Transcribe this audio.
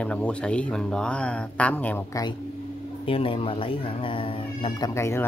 Em là mua sỉ thì mình bỏ 8.000 một cây. Nếu anh em mà lấy khoảng 500 cây trở lên.